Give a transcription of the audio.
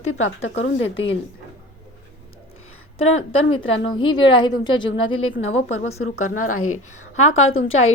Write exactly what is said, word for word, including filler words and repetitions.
प्राप्त करून देतील. तर तर मित्रांनो, ही वेळ आहे तुमच्या जीवनातील एक नवं पर्व सुरू करणार आहे. हा काळ तुमच्या.